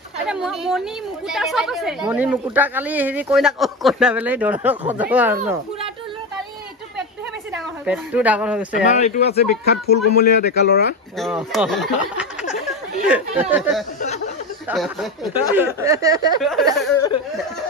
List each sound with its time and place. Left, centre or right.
0.3 s a woman's voice: centre
7.8 s a woman's voice: centre
8.7 s speech: centre
11.1 s a woman's voice: centre
14.0 s a sound: centre
14.7 s a woman's voice: centre
16.3 s a woman's voice: centre